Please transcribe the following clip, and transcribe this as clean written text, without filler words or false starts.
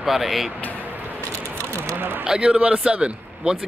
About an 8. I give it about a 7. Once